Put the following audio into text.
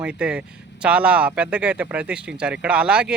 అయితే చాలా పెద్దగా అయితే ప్రతిష్ఠించారు ఇక్కడ. అలాగే.